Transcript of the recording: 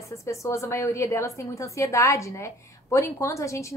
Essas pessoas, a maioria delas tem muita ansiedade, né? Por enquanto, a gente